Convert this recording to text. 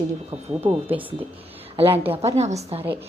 ఒక ఊపు ఊపేసింది. అలాంటి అపర్ణ వస్తారే.